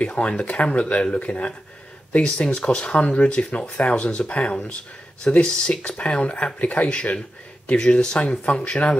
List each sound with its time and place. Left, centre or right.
0.0 s speech: left